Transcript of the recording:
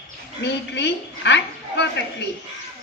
Neatly and perfectly.